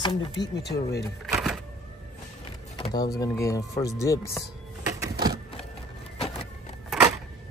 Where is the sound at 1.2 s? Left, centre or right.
Centre.